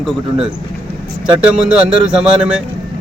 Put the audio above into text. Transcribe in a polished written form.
ఇంకొకటి ఉండదు. చట్టం ముందు అందరూ సమానమే.